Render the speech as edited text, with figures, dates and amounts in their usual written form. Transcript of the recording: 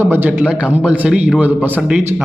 பட்ஜெட்டில் கம்பல்சரி 20%